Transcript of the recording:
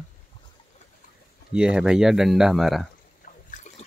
ये है भैया डंडा हमारा।